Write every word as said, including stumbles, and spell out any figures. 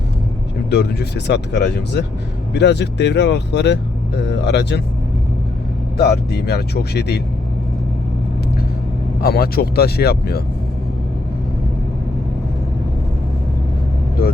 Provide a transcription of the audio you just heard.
Şimdi dördüncü vitesi attık aracımızı. Birazcık devre aralıkları e, aracın dar diyeyim, yani çok şey değil. Ama çok da şey yapmıyor.